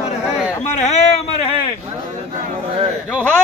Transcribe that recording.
Amar high, Amar high. Johar.